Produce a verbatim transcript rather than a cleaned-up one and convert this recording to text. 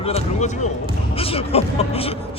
다 그런 거지 뭐.